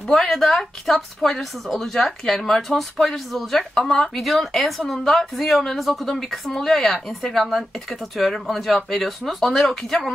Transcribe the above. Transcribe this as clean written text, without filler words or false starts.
Bu arada kitap spoilersız olacak. Yani maraton spoilersız olacak ama videonun en sonunda sizin yorumlarınızı okuduğum bir kısım oluyor ya. Instagram'dan etiket atıyorum, ona cevap veriyorsunuz. Onları okuyacağım.